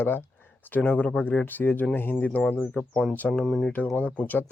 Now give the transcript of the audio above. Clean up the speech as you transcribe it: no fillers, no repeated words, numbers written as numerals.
Stenographer grade C এর জন্য হিন্দি তোমাদেরকে 55 মিনিটে তোমাদের 75।